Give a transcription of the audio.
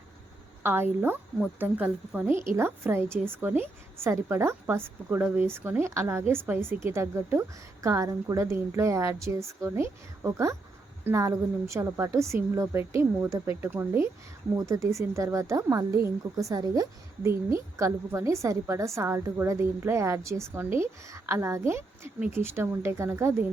ఆయిల్లో మొత్తం కలుపుకొని ఇలా ఫ్రై చేసుకొని సరిపడా పసుపు కూడా వేసుకొని అలాగే స్పైసీకి తగ్గట్టు కారం కూడా దీంట్లో యాడ్ చేసుకొని ఒక 4 నిమిషాల పాటు సిమ్లో పెట్టి మూత పెట్టుకోండి. మూత తీసిన తర్వాత మళ్ళీ ఇంకొకసారిగా దీన్ని కలుపుకొని సరిపడా సాల్ట్ కూడా దీంట్లో యాడ్ చేసుకోండి. అలాగే మీకు ఇష్టం ఉంటే కనుక దీంట్లో.